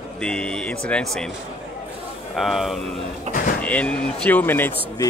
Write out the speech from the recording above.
The incident scene. In few minutes, the